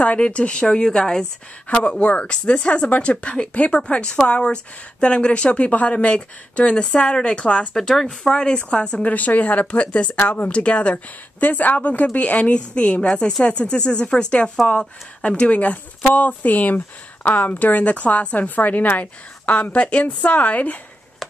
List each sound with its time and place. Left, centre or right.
0.0 s speech: left
1.7 s speech: left
7.7 s speech: centre
9.0 s speech: left
10.2 s speech: left
10.5 s speech: left